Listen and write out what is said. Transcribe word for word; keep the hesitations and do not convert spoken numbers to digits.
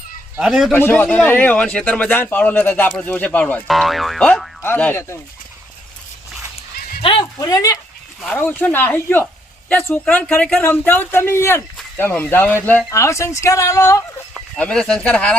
અરે એ તો હું કશો વાંધો નહીં, ઓન ખેતરમાં જાય ને પાવડો લેતા જા, આપણે જોવું છે પાવડો આજ. હો? જાય. હા, લેતો આવું. એ ઉભો રે લે. મારો ઓછો નાહી ગયો. તે છોકરાને ખરેખર સમજાવો તમે યાર. કેમ સમજાવો એટલે? આવો સંસ્કાર આલો. અમે તો સંસ્કાર હારા.